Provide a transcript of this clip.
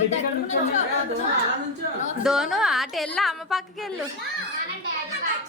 దోను అటు వెళ్ళు, అమ్మ పక్కకి వెళ్ళు.